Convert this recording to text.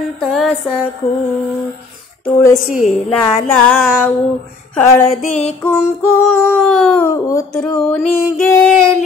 सखू. तुळशीला लावू हळदी कुंकू, उतरून गेली.